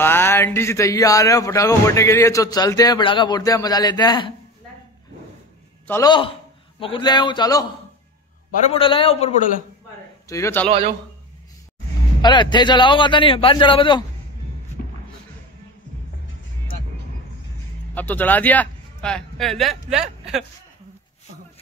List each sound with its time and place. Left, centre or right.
0.0 s speech: centre
5.9 s speech: centre
8.6 s a man's voice: centre
10.2 s a man's voice: centre
12.2 s speech: centre
17.9 s a man's voice: centre